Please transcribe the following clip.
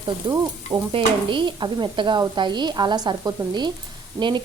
వంపేయండి, అవి మెత్తగా అవుతాయి. అలా సరిపోతుంది. నేను.